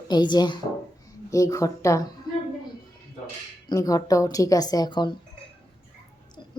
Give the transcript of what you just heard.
এই যে এই ঘরটাও ঠিক আছে এখন।